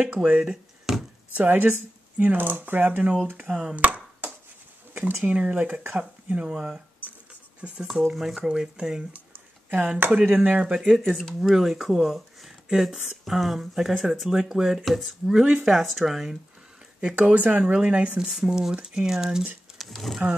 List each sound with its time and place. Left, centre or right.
0.0 s speech: right
0.4 s a sound: centre
1.3 s speech: right
3.7 s a sound: right
5.2 s speech: right
6.5 s speech: centre
8.1 s speech: centre
9.7 s speech: right; by 11.0 s centre
11.1 s speech: centre
15.4 s speech: centre
15.7 s speech: centre
17.2 s speech: right; by 20.2 s centre